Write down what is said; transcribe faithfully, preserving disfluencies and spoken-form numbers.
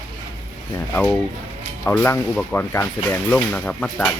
เนี่ยเอาเอาลังอุปกรณ์การแสดงลงนะครับ มาตาก